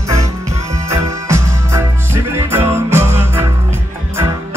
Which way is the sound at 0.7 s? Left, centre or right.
Centre.